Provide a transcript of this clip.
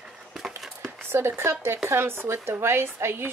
So the cup that comes with the rice, I